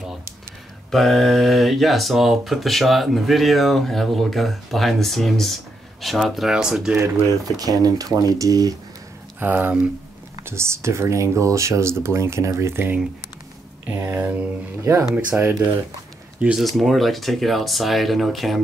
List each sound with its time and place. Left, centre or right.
0.9 s speech: centre
7.0 s speech: right
9.4 s speech: right
10.4 s speech: right; by 16.6 s centre
16.7 s speech: centre